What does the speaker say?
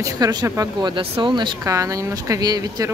Очень хорошая погода, солнышко, она немножко ветерок.